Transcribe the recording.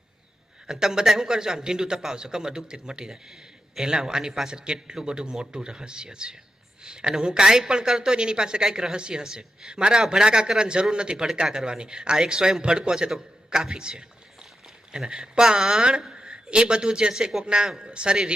અને તમે બધા શું કરશો? આમ ઢીંડું તપાવશો, કમર દુખતી મટી જાય. એલા, આની પાછળ કેટલું બધું મોટું રહસ્ય છે. અને હું કાંઈ પણ કરતો હોય ને એની પાસે કાંઈક રહસ્ય હશે. મારા ભડાકા કરવાની જરૂર નથી, ભડકા કરવાની. આ એક સ્વયં ભડકો છે તો કાફી છે એના. પણ એ બધું જે છે કોકના શરીર.